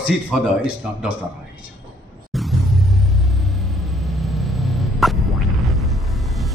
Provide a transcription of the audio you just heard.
Proceed further does not right.